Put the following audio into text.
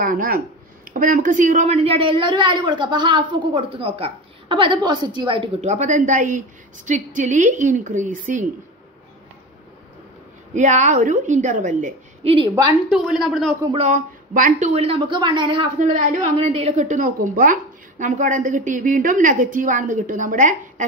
ആണ്. അപ്പൊ നമുക്ക് 0 1-ന്റെ ഇടയിലുള്ള ഒരു വാല്യൂ കൊടുക്കാം. അപ്പൊ ഹാഫ് ഒക്കെ കൊടുത്ത് നോക്കാം. അപ്പൊ അത് പോസിറ്റീവായിട്ട് കിട്ടും. അപ്പൊ അതെന്തായി? സ്ട്രിക്റ്റ്ലി ഇൻക്രീസിങ് ഈ ആ ഒരു ഇന്റർവെല്ല്. ഇനി 1 2-ല് നമ്മൾ നോക്കുമ്പോഴോ, 1 2-ല് നമുക്ക് 1.5 എന്നുള്ള വാല്യൂ അങ്ങനെ എന്തെങ്കിലും കിട്ടും. നോക്കുമ്പോൾ നമുക്ക് അവിടെ എന്ത് കിട്ടി? വീണ്ടും നെഗറ്റീവ് ആണെന്ന് കിട്ടും. നമ്മുടെ.